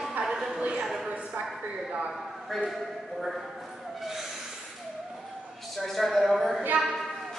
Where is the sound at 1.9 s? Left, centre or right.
Right.